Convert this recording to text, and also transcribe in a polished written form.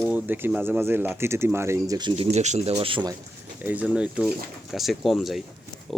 দেখি মাঝে মাঝে লাথি টাথি মারে ইঞ্জেকশন টিনজেকশন দেওয়ার সময়, এই জন্য একটু কাছে কম যাই। ও।